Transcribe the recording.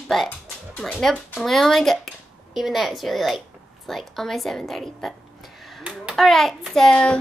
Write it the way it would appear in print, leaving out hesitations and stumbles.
But I'm like, nope, I'm gonna want to cook. Even though it's really late. It's like almost 7:30, but. Alright, so.